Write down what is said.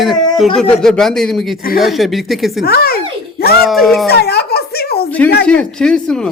Dur dur dur dur, ben de elimi getireyim ya, şöyle birlikte kesin. Ay, ya Yüksel ya, pastayı bozduk. Çevir çevir, çevirsin onu.